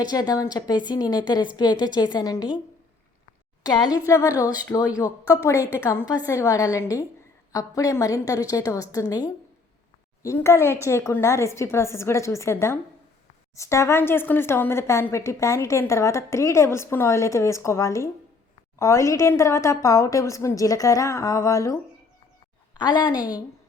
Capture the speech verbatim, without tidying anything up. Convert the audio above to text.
చేద్దామని చెప్పేసి నేనైతే రెసిపీ అయితే చేశానండి. క్యాలీఫ్లవర్ రోస్ట్లో ఈ ఒక్క పొడి అయితే కంపల్సరీ వాడాలండి, అప్పుడే మరింత రుచి అయితే వస్తుంది. ఇంకా లేట్ చేయకుండా రెసిపీ ప్రాసెస్ కూడా చూసేద్దాం. స్టవ్ ఆన్ చేసుకుని స్టవ్ మీద ప్యాన్ పెట్టి ప్యాన్ హీట్ అయిన తర్వాత three table spoon oil అయితే వేసుకోవాలి. ఆయిల్ హీట్ అయిన తర్వాత పావు టేబుల్ స్పూన్ జీలకర్ర, ఆవాలు, అలానే.